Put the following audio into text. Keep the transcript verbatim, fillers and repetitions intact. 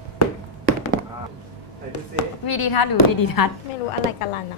ไหนดูซิ วีดีทัศน์หรือวีดีทัศน์ ไม่รู้อะไรกันลันอะ